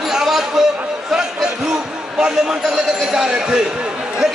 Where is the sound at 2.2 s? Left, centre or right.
Right.